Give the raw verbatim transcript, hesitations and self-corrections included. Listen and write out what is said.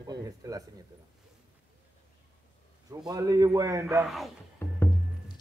But me still a sing it, you know. Jubilee wenda.